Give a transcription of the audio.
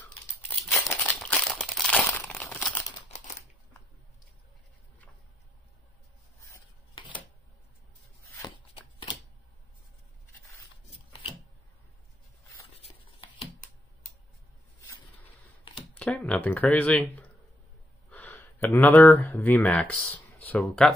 Okay, nothing crazy. Got another VMAX. So we've got